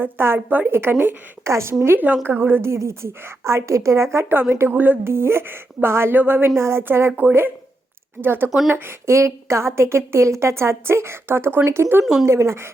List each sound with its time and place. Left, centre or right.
0.0 s a woman's voice: right
1.5 s a woman's voice: right
2.2 s a woman's voice: right
4.3 s a woman's voice: right
5.0 s a woman's voice: right
8.2 s a woman's voice: right
8.4 s speech: centre
8.7 s a woman's voice: right